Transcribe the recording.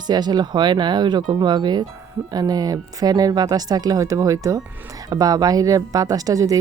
আসলে হয় না ওই রকমভাবে, মানে ফ্যানের বাতাস থাকলে হয়তো হয়তো, বা বাহিরের বাতাসটা যদি।